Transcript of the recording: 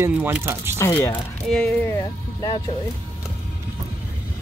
One touched. Yeah. Yeah. Naturally.